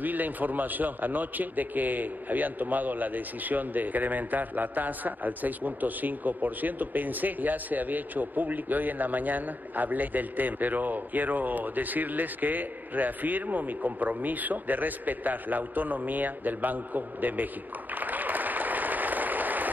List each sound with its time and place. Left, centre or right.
0.0 s a man's voice: right
17.9 s applause: right